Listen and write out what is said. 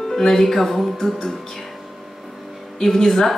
На вековом дудуке. И внезапно.